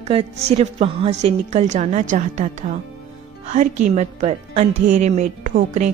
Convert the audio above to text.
सिर्फ वहां से निकल जाना चाहता था, हर कीमत पर अंधेरे में ठोकरें।